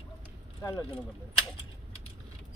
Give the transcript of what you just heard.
잘라주는 겁니다.